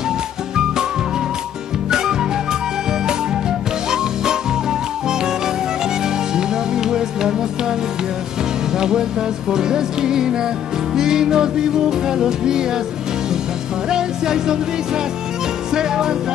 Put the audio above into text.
Si un amigo es la nostalgia, que da vueltas por la esquina y nos dibuja los días con transparencia y sonrisas, se van.